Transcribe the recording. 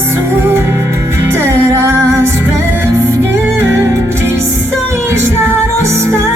Teraz pewnie gdzieś stoisz na rozstaju.